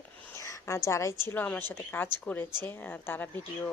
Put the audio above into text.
আর যারাই ছিল আমার সাথে কাজ করেছে, তারা ভিডিও।